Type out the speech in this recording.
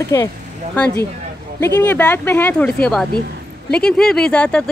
है। हाँ जी, लेकिन ये बैक में है थोड़ी सी आबादी, लेकिन फिर भी ज़्यादातर तो।